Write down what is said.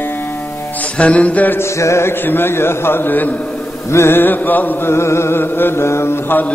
Senin dert çekmeye halin mi kaldı, ölen halin?